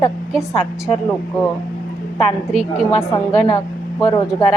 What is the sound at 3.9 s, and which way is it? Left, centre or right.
Speech, centre.